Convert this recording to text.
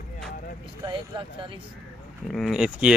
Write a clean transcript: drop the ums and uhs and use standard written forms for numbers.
इसका 1,40,000। इसकी।